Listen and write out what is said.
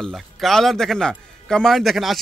আল্লাহ, colour দেখেন না, command দেখেন।